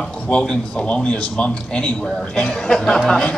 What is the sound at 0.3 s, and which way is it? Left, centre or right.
A man's voice, centre.